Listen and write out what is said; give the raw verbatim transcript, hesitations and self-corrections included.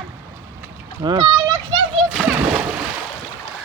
Ha.